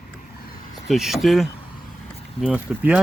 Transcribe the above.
104, 95.